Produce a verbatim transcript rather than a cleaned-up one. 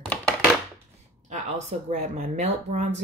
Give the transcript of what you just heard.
I also grabbed my Melt bronzer.